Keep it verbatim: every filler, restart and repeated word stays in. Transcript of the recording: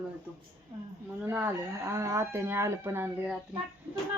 मिळतो म्हणून आलं. आ- आत्याने आलं पण आणले रात्री.